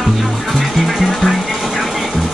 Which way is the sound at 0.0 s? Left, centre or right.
Centre.